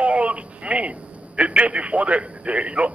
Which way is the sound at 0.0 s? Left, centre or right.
Right.